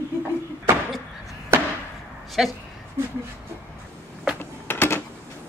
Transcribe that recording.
行。